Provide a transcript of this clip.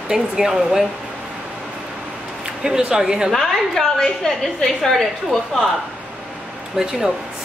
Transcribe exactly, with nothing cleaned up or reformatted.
Things get on the way. People just start getting him. Mind y'all, they said this thing started at two o'clock. But you know,